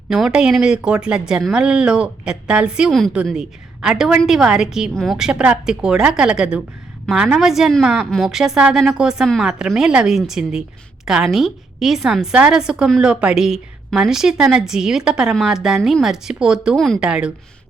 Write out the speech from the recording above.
108 కోట్ల జన్మలలో ఎత్తాల్సి ఉంటుంది. అటువంటి వారికి మోక్షప్రాప్తి కూడా కలగదు. మానవ జన్మ మోక్ష సాధన కోసం మాత్రమే లభించింది. కానీ ఈ సంసార సుఖంలో పడి మనిషి తన జీవిత పరమార్థాన్ని మర్చిపోతూ ఉంటాడు.